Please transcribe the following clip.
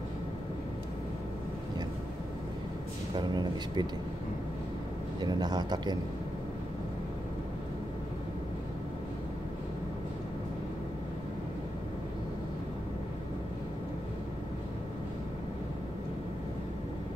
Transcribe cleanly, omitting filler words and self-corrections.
Yan. Nagkaroon na ng speed eh. Yan na nahatak yan eh.